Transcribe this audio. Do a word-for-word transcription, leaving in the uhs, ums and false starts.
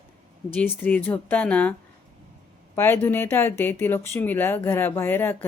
जी स्त्री झोपताना पाय धुणे टाळते, ती लक्ष्मीला घराबाहेर हाकलते.